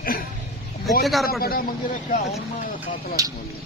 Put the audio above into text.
ایتھے کر پٹ۔ بڑا منگی رکھیا، ہن میں 7 لکھ مل۔